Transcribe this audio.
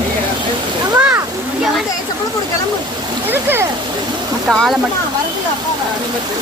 அம்மா, இங்க வந்து செப்பல் போடு, கிளம்பு. எதுக்கு? காலை மட்டும். வருதுல அப்பா.